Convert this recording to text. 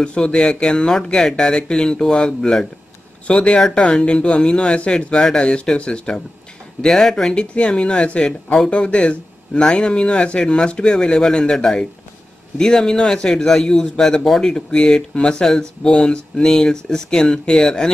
So they cannot get directly into our blood. So they are turned into amino acids by our digestive system. There are 23 amino acids. Out of this, 9 amino acids must be available in the diet. These amino acids are used by the body to create muscles, bones, nails, skin, hair and